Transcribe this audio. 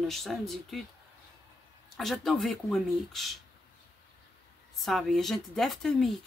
Nascemos e tudo. A gente não vê com amigos, sabem? A gente deve ter amigos.